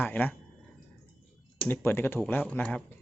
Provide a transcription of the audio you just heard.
นะ อันนี้เปิดนี่ก็ถูกแล้วนะครับ